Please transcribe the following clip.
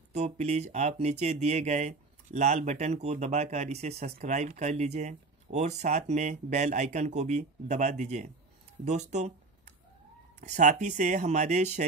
तो प्लीज़ आप नीचे दिए गए लाल बटन को दबाकर इसे सब्सक्राइब कर लीजिए और साथ में बेल आइकन को भी दबा दीजिए। दोस्तों, साफी से हमारे शरीर।